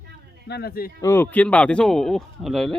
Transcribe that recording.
นั่นน่ะสิ เออ เขียนบ่าวไทโซ่ โอ้ อะไรเลย